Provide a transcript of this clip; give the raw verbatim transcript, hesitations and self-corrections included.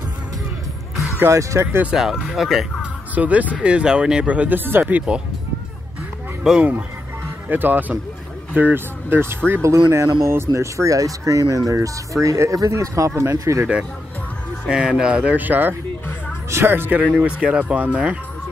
Guys, check this out. Okay, so this is our neighborhood. This is our people. Boom. It's awesome. There's there's free balloon animals, and there's free ice cream, and there's free, everything is complimentary today. And uh, there's Shar. Shar's got her newest get up on there.